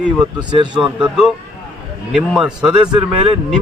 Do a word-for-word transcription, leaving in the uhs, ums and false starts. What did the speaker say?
ಇವತ್ತು ಸೇರಿಸುವಂಥದ್ದು ನಿಮ್ಮ ಸದಸ್ಯರ ಮೇಲೆ ನಿಮ್ಮ.